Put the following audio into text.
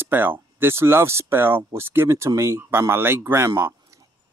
This love spell was given to me by my late grandma.